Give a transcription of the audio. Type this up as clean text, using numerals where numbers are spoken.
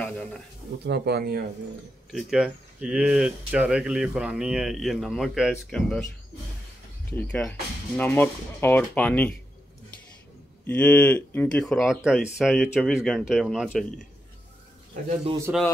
आ जाना है, उतना पानी आ जाएगा। ठीक है, ये चारे के लिए खुरानी है, ये नमक है इसके अंदर। ठीक है, नमक और पानी ये इनकी खुराक का हिस्सा है, ये 24 घंटे होना चाहिए। अच्छा, दूसरा।